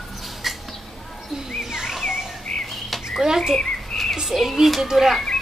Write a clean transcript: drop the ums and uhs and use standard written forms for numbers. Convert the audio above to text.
Scusate se il video dura.